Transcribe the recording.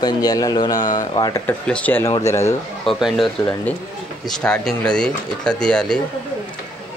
Open చేయాలన్నా లోన water flush చేయాలన్నా కూడా తెలియదు. ఓపెన్ డోర్ చూడండి, ఇది స్టార్టింగ్లోది ఇట్లా తీయాలి.